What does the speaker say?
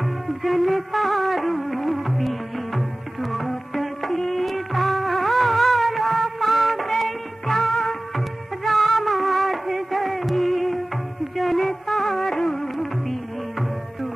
जनता रूपी तूच सीता, लोकाग्रळीच्या रामा हृदयी जनता रूपी.